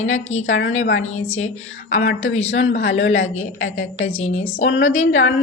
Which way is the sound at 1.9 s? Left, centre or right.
Left.